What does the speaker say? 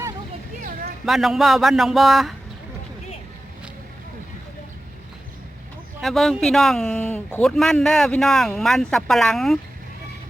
บ้านหนองบอบ้านหนองบอ มาเบิ่งพี่น้องขุดมันเด้อพี่น้องมันสับปะหลัง